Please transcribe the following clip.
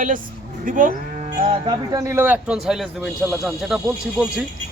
Silage দিব, গাভিটা নিলেও 1 টন সাইলেজ দেবো ইনশাল্লাহ। জান যেটা বলছি বলছি।